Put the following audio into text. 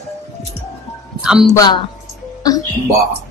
Amba. Amba.